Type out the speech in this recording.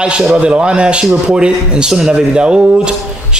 Aisha radiallahu anha, she reported in Sunan of Abi Dawood, she